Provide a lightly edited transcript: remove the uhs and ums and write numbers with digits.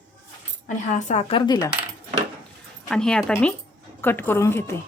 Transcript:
आणि हा असा आकार दिला आणि हे आता मी कट करून घेते.